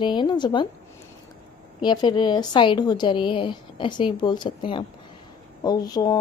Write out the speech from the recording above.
रही है ना ज़बान, या फिर साइड हो जा रही है, ऐसे ही बोल सकते हैं आप।